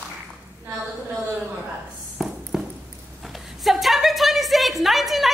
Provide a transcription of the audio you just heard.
Now let them know a little more about us. September 26, 19.